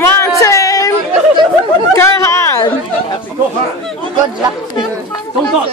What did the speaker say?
Come on, team! Go hard! Good luck.